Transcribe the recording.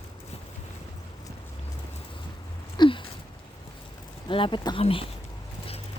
Malapit na kami.